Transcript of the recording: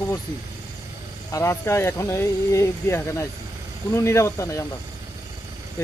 করছি। আর আজকে এখন এই বিয়ে এখানে আইছি, কোনো নিরাপত্তা নাই আমরা।